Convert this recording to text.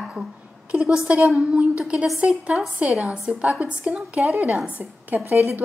Que ele gostaria muito que ele aceitasse a herança. E o Paco diz que não quer herança, que é para ele.